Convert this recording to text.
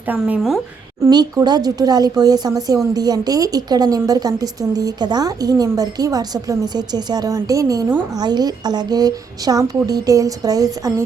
మేము. మీకు కూడా జుట్టు రాలిపోయే సమస్య ఉంది అంటే ఇక్కడ నెంబర్ కనిపిస్తుంది కదా, ఈ నెంబర్కి వాట్సాప్లో మెసేజ్ చేశారు అంటే నేను ఆయిల్ అలాగే shampoo details, price అన్నీ.